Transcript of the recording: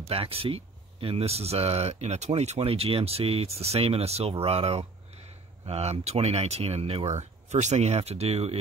Back seat, and this is in a 2020 GMC. It's the same in a Silverado, 2019 and newer. First thing you have to do